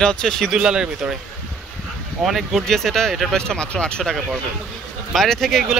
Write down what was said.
এটা হচ্ছে সিঁদুর লালের ভিতরে, অনেক গর্জিয়াস এটা। এটার প্রাইসটা মাত্র 800 টাকা পড়বে। বাইরে থেকে এগুলো।